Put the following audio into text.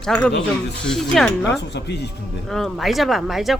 작업이 좀 쉬지 않나? 약속 잡히지 싶은데. 어, 많이 잡아, 많이 잡고.